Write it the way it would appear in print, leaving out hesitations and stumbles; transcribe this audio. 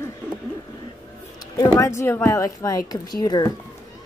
It reminds me of my computer.